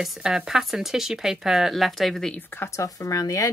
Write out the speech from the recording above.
This pattern tissue paper left over that you've cut off from around the edge.